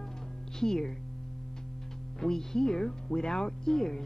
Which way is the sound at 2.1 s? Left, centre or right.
Centre.